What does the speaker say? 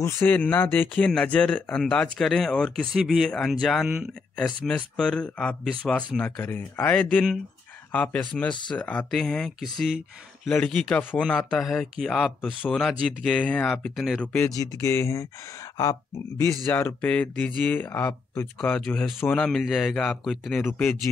उसे ना देखें, नज़र अंदाज करें और किसी भी अनजान SMS पर आप विश्वास ना करें। आए दिन आप SMS आते हैं, किसी लड़की का फ़ोन आता है कि आप सोना जीत गए हैं, आप इतने रुपए जीत गए हैं, आप 20,000 रुपये दीजिए, आपका जो है सोना मिल जाएगा, आपको इतने रुपए जीत।